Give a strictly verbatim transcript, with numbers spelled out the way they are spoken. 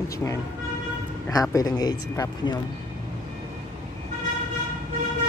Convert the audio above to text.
ឆ្ងាញ់អាហារពេលល្ងាចសម្រាប់ខ្ញុំ។